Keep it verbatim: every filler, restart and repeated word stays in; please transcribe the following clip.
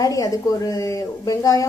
அதுக்கு ஒரு வெங்காயம்.